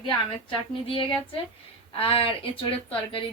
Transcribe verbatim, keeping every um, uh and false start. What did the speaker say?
আমের চাটনি দিয়ে গেছে আর এঁচোড়ের তরকারি।